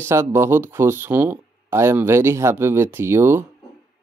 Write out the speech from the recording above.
साथ बहुत खुश हूँ। I am very happy with you.